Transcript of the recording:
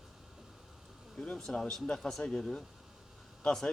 Görüyor musun abi? Şimdi kasa geliyor. Kasayı.